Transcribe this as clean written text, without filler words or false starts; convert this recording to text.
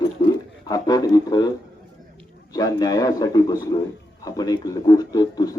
घेतली. आपण इथं ज्या न्यायासाठी बसलोय, आपण एक गोष्ट दुसऱ्या.